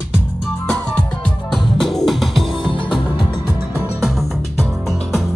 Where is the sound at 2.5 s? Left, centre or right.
Left.